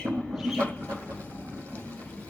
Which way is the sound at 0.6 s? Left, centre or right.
Left.